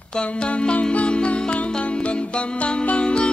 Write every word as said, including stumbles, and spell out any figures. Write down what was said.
Bum, bum, bum, bum, bum, bum, bum.